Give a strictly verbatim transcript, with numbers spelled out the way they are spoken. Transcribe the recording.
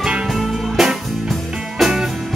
(no speech)